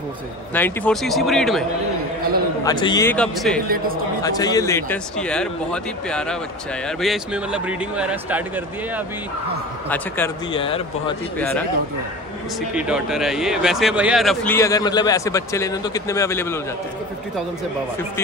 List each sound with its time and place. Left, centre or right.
0.6 s speech: centre
2.6 s a man's voice: centre
3.6 s a man's voice: right
4.2 s speech: centre
9.8 s a man's voice: centre
11.3 s speech: centre
12.7 s a man's voice: centre